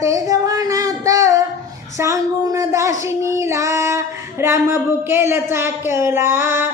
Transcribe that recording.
ते गव्हाणात सांगून दासिनीला राम भुकेल चाकला.